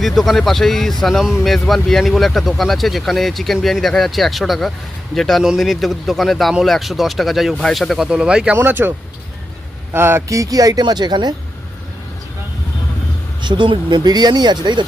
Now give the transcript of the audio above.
দোকানের পাশেই সানাম মেজবান বিরিয়ানি বলে একটা দোকান আছে, যেখানে চিকেন বিরিয়ানি দেখা যাচ্ছে 100 টাকা, যেটা নন্দিনীর দোকানের দাম হলো 110 টাকা। যাই হোক, ভাইয়ের সাথে কথা হলো। ভাই কেমন আছো? কি কি আইটেম আছে এখানে? শুধু বিরিয়ানি আছে তাই তো?